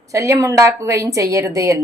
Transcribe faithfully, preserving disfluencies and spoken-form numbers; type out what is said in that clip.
ശല്യമുണ്ടാക്കുകയും ചെയ്യരുത് എന്ന്.